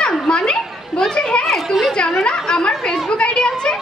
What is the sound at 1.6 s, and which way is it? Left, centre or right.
Speech, centre.